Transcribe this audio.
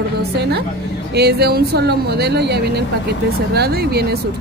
Docena. Es de un solo modelo, ya viene el paquete cerrado y viene surtido.